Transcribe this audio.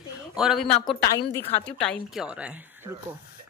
और अभी मैं आपको टाइम दिखाती हूँ, टाइम क्या हो रहा है, रुको।